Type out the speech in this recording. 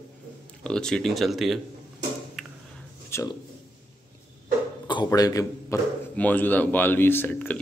और तो चीटिंग चलती है। चलो खोपड़े के ऊपर मौजूदा बाल भी सेट कर।